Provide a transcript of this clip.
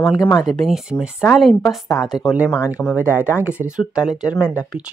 Amalgamate benissimo il sale e impastate con le mani, come vedete, anche se risulta leggermente appiccicosa.